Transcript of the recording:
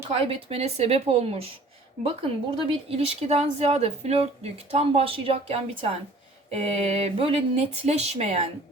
Kaybetmene sebep olmuş. Bakın burada bir ilişkiden ziyade flörtlük, tam başlayacakken biten, böyle netleşmeyen.